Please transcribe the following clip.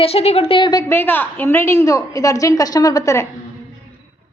ಎಷ್ಟೊತ್ತಿಗೆ ಕೊಡ್ತೀವಿ ಹೇಳ್ಬೇಕು ಬೇಗ. ಎಂಬ್ರಾಯ್ಡಿಂಗ್ದು ಇದು, ಅರ್ಜೆಂಟ್ ಕಸ್ಟಮರ್ ಬರ್ತಾರೆ.